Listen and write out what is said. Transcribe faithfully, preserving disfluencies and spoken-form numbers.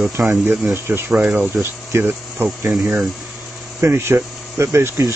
Time getting this just right. I'll just get it poked in here and finish it. But basically just